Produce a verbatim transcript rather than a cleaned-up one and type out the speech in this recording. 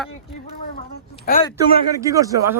এই তোমরা এখানে কি করছো?